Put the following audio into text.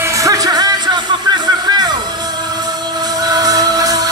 Put your hands up for Flip and Phil.